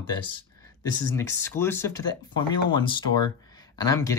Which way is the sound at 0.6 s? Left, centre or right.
Centre.